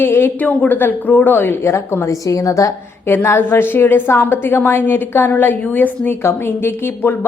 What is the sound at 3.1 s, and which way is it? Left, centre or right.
A woman's voice, left.